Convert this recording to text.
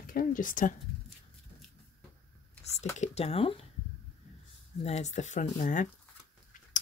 Just to stick it down, and there's the front there.